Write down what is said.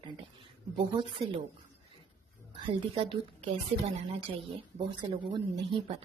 है। बहुत से लोग हल्दी का दूध कैसे बनाना चाहिए बहुत से लोगों को नहीं पता।